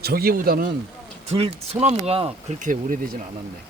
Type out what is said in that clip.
저기보다는 들 소나무가 그렇게 오래되진 않았네.